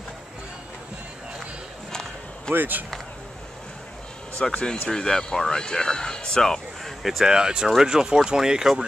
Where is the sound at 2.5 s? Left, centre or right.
Right.